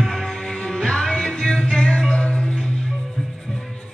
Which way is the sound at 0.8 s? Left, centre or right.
Centre.